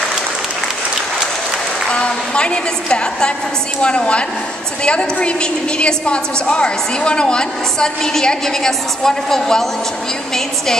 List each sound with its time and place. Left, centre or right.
1.9 s a woman's voice: centre